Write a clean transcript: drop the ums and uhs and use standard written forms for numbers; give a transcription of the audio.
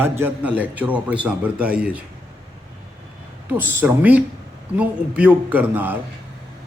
જાત જાતના લેક્ચરો આપણે સાંભળતા આવીએ છીએ. તો શ્રમિકનો ઉપયોગ કરનાર.